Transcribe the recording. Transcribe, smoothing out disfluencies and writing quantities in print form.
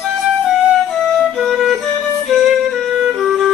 (no speech)